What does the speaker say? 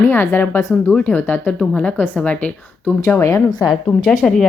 आणि आजारांपासून दूर ठेवतात तर तुम्हाला कसं वाटेल? तुमच्या वयानुसार तुमच्या शरीरात.